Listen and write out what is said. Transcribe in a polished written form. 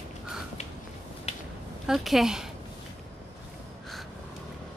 Okay.